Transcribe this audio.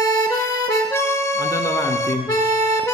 Andando avanti.